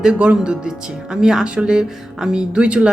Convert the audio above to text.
গরম দুধ দিচ্ছি। আমি আসলে দুই চুলা।